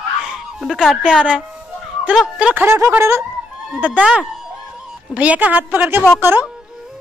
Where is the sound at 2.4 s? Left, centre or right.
Centre.